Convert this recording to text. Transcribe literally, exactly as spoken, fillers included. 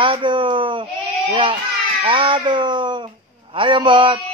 Aduh. Ya, aduh. Ayo, Bot.